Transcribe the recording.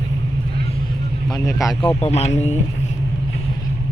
บรรยากาศก็ประมาณนี้